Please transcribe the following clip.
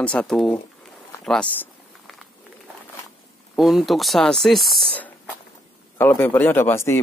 Satu ras. Untuk sasis, kalau bempernya udah pasti.